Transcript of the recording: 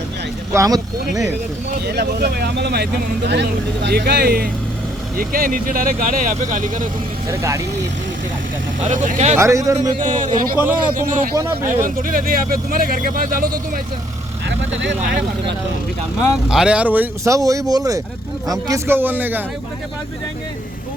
हम नहीं. तुम्हाला बोलतो भाई, आम्हाला माहिती म्हणून तर बोललो. हे काय आहे? ये क्या है? नीचे डायरेक्ट गाड़ी यहाँ पे खाली करो तुम नीचे. सर, गाड़ी नहीं, इतनी नीचे खाली करना. अरे तो क्या? अरे इधर में रुको ना, तुम रुको ना फिर. थोड़ी रहती है यहाँ पे. तुम्हारे घर के पास डालो तो तुम ऐसा. अरे यार, वही सब वही बोल रहे, हम किसको बोलने का? आयुक्त के पास भी जाएंगे तो.